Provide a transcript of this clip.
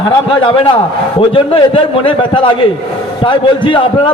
হারাম খাওয়া যাবে না, ওই জন্য এদের মনে ব্যথা লাগে। তাই বলছি আপনারা।